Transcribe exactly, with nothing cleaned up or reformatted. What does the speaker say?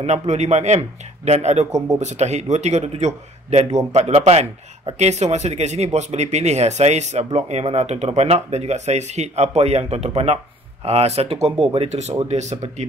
enam puluh lima milimeter dan ada combo berserta head dua tiga dua tujuh dan dua empat dua lapan. Okey, so masa dekat sini bos boleh pilih ya, saiz blok yang mana tuan-tuan nak dan juga saiz head apa yang tuan-tuan nak. Ha, satu combo boleh terus order seperti.